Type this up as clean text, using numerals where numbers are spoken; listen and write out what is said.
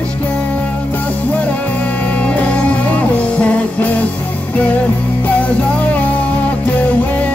My sweater, hold this thing as I walk away.